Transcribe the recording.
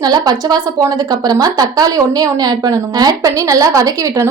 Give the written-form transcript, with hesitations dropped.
நல்லா பச்சை வாசம் போனதுக்கு அப்புறமா தக்காளி ஒன்னே ஒண்ணே ஆட் பண்ணணும். ஆட் பண்ணி நல்லா வதக்கி விட்டுறணும்.